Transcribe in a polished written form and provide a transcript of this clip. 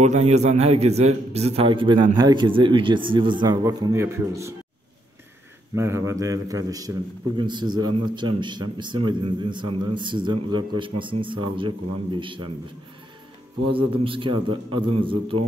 Oradan yazan herkese, bizi takip eden herkese ücretsiz yıldızname bakımını yapıyoruz. Merhaba değerli kardeşlerim. Bugün sizlere anlatacağım işlem istemediğiniz insanların sizden uzaklaşmasını sağlayacak olan bir işlemdir. Bu hazırladığımız kağıda adınızı, doğum